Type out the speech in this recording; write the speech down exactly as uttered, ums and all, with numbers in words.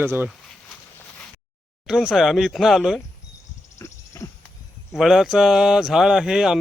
जवळ एंट्रन्स आहे. आम्ही इथनं आलोय. वडाचा झाड आहे.